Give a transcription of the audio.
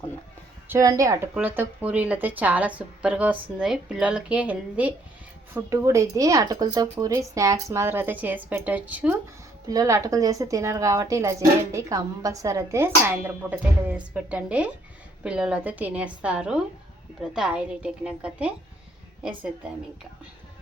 చూడండి, అటుకులతో పూరీలు అయితే చాలా సూపర్గా వస్తుంది. పిల్లలకి హెల్దీ ఫుడ్ కూడా ఇది. అటుకులతో పూరి స్నాక్స్ మాత్రం అయితే చేసి పెట్టవచ్చు. పిల్లలు అటుకులు చేస్తే తినరు కాబట్టి ఇలా చేయండి కంపల్సరీ అయితే. సాయంత్రం పూట అయితే ఇలా చేసి పెట్టండి, పిల్లలు అయితే తినేస్తారు. ఇప్పుడైతే ఆయిల్ ఎక్కినాకైతే వేసేద్దాం ఇంకా.